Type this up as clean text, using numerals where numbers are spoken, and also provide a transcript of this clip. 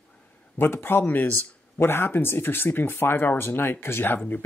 But the problem is, what happens if you're sleeping 5 hours a night because you have a new